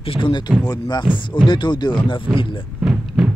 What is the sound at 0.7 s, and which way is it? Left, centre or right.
Speech, left.